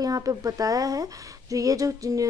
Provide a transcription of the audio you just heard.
यहाँ पे बताया है जो ये जो।